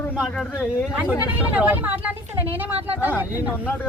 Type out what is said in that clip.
మాట్లాడితే ఏ అందుకని వీళ్ళని ఎవరిని మాట్లాడిస్తలే, నేనే మాట్లాడతాను. ఈయన ఉన్నాడు.